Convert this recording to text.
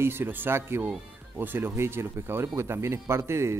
Se los saque o se los eche a los pescadores, porque también es parte